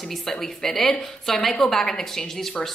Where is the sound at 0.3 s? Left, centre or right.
Centre.